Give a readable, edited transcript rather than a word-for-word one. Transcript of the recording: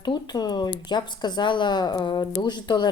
Тут, я б сказала, дуже толерантно.